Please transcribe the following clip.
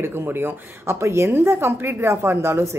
எடுக்க முடியும். அப்போ எந்த கம்ப்ளீட் கிராஃபாக இருந்தாலும் சரி.